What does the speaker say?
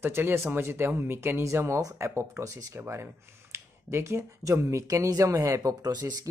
तो चलिए समझते हैं हम mechanism of apoptosis के बारे में। देखिए जो मैकेनिज्म है एपोप्टोसिस की।